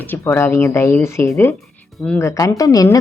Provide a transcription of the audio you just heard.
போடாதீங்க தயவு செய்து. உங்கள் கண்டென்ட் என்ன?